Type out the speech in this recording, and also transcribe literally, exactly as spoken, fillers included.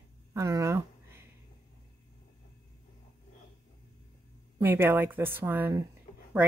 I don't know. Maybe I like this one, right?